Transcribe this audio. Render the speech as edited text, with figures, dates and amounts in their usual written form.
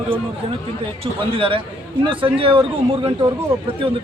700 ಜನಕ್ಕಿಂತ ಹೆಚ್ಚು ಬಂದಿದ್ದಾರೆ. ಇನ್ನು ಸಂಜೆವರೆಗೂ 3 ಗಂಟೆವರೆಗೂ ಪ್ರತಿಯೊಂದು.